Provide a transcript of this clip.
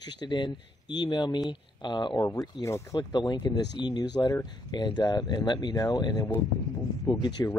Interested in, email me or click the link in this e-newsletter and let me know, and then we'll get you.